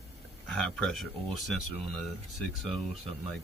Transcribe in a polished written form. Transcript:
High pressure oil sensor on a 6.0 or something like